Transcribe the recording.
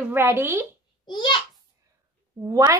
Ready? Yes. 1,